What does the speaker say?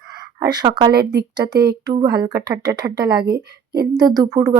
আর সকালের দিকটাতে একটু হালকা ঠান্ডা ঠান্ডা লাগে, কিন্তু দুপুর।